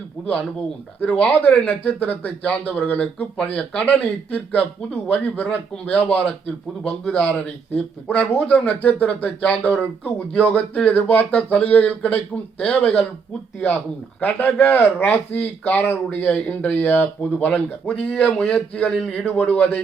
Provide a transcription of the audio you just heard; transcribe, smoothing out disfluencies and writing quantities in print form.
புது அனுபவம் உண்டா. திருவாதிரை நட்சத்திரத்தை சார்ந்தவர்களுக்கு பழைய கடனை தீர்க்க புது வழி பிறக்கும். வியாபாரத்தில் புது பங்குதாரரை சேர்ப்பு. புனர்பூசம் நட்சத்திரத்தை சார்ந்தவர்களுக்கு உத்தியோகத்தில் எதிர்பார்த்த சலுகைகள் கிடைக்கும். தேவைகள் பூர்த்தியாகும். கடக ராசிக்காரருடைய இன்றைய பொது பலன்கள். புதிய முயற்சிகளில் ஈடுபடுவதை